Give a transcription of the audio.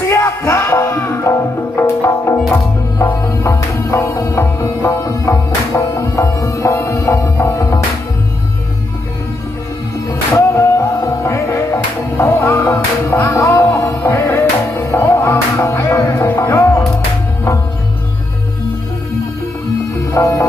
Siaga.